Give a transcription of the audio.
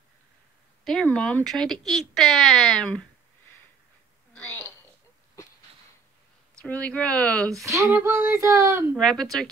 Their mom tried to eat them. It's really gross. Cannibalism! Rabbits are